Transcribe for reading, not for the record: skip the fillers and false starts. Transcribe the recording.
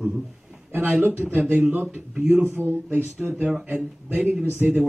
And I looked at them. They looked beautiful. They stood there, and they didn't even say they were.